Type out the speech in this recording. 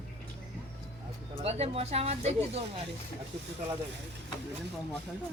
বলতে মশা আমার দেখি দৌড় মারে।